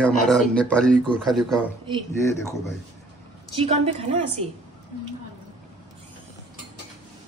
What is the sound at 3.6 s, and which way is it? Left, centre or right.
Speech, centre.